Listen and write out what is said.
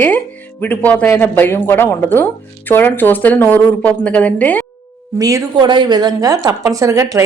విడిపోతాయనే భయం కూడా ఉండదు. చూడండి, చూస్తేనే నోరు ఊరిపోతుంది కదండి. మీరు కూడా ఈ విధంగా తప్పనిసరిగా ట్రై.